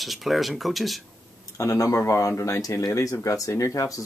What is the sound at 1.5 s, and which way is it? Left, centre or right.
Speech, left.